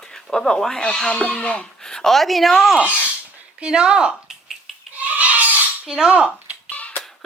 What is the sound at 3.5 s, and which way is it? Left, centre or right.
Speech, centre.